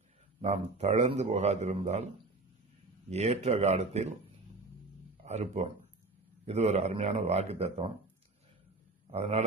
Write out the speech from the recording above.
நாம் தளர்ந்து போகாதிருந்தால் ஏற்ற காலத்தில் அறுப்போம். இது ஒரு அருமையான வாக்குத்தத்தம். அதனால்.